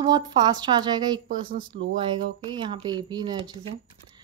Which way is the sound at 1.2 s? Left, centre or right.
Right.